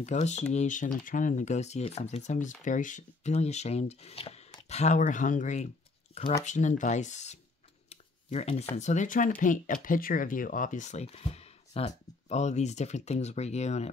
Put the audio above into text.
Negotiation. They're trying to negotiate something. Somebody's very feeling ashamed, power hungry, corruption and vice. You're innocent. So they're trying to paint a picture of you, obviously. All of these different things were you, and it